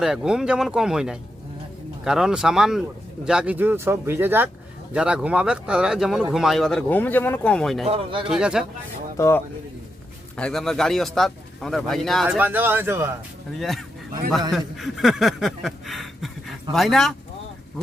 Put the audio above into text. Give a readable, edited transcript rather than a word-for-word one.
ঘুম যেমন কম হয় নাই, কারণ সামান যা কিছু সব ভিজে যাক, যারা ঘুমাবে তারা যেমন ঘুমায়, ওদের ঘুম যেমন কম হয় নাই, ঠিক আছে। তো একদম গাড়ি ওস্তাদ আমাদের ভাইনা আছে, ভাইনা।